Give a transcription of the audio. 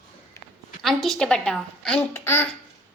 എനിക്കിഷ്ടപ്പെട്ടോ? ആ.